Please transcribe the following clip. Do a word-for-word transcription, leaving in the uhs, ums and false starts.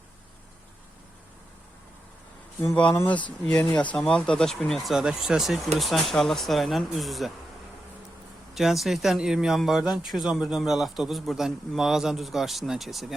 Ünvanımız Yeni Yasamal, Dadaş Bünyadzadə küçəsi, Gülüstan Şahlıq Sarayı ilə üz-üzə. Gənclikdən iyirmi yanvardan iki yüz on bir nömrəli avtobus buradan mağazanın düz qarşısından keçir.